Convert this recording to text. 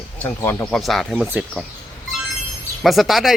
ช่างทอนทำความสะอาดให้มันเสร็จก่อน มันสตาร์ทได้